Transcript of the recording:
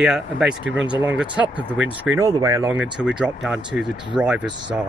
Here and basically runs along the top of the windscreen all the way along until we drop down to the driver's side.